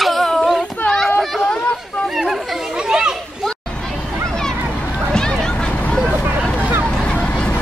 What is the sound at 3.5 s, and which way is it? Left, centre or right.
Hubbub, centre.